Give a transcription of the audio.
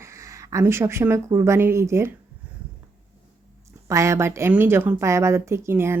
আমি সবসময় কুরবানির ঈদের পায়া বাট এমনি যখন পায়া বাজার থেকে কিনে।